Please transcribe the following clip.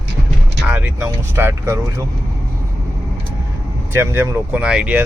આ રીતના હું સ્ટાર્ટ કરું છું. જેમ જેમ લોકોના આઈડિયા.